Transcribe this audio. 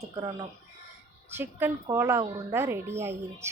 எடுத்துக்கிறணும். Chicken Cola உருண்டை ready ஆகிருச்சு.